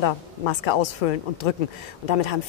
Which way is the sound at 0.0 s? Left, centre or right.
Left.